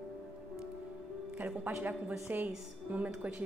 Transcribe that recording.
Quero compartilhar com vocês um momento que eu tive.